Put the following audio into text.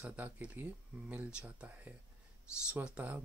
सदा के लिए मिल जाता है, स्वतः।